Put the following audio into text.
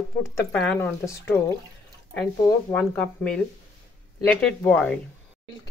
Put the pan on the stove and pour 1 cup milk. Let it boil. Milk.